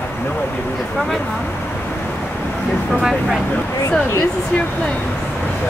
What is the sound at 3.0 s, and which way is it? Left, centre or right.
Speech, centre.